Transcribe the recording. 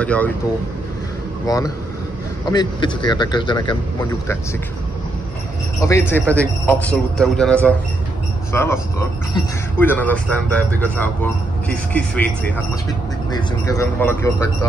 Agyalító van, ami egy picit érdekes, de nekem mondjuk tetszik. A WC pedig abszolút ugyanaz a... Szevasztok! Ugyanaz a standard igazából. Kis, kis WC, hát most mit nézünk ezen, valaki ott hagyta.